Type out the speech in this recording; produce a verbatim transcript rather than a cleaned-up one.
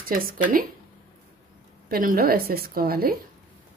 చేసుకొని పెనంలో వేసేసుకోవాలి.